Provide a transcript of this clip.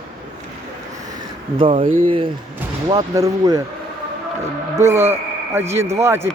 Да, і Влад нервує. Было 1-2, теперь.